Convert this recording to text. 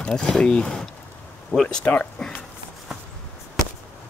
Let's see, will it start?